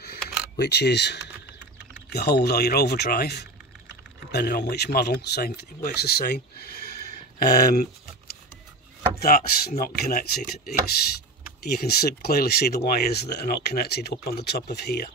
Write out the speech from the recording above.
which is your hold or your overdrive, depending on which model. Same, it works the same. That's not connected. You can clearly see the wires that are not connected up on the top of here.